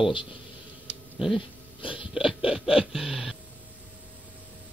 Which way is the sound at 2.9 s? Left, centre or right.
Centre.